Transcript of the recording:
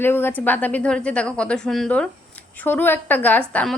লেবু গাছে বাতাবি ধরেছে, দেখো কত সুন্দর সরু একটা গাছ, তার মধ্যে।